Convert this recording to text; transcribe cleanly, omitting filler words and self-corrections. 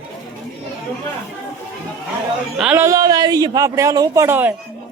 હાલો, જો હવે આવી ગઈ ફાફડી. હાલો, ઉપાડો હવે.